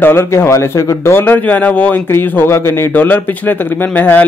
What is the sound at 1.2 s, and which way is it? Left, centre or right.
Speech, left.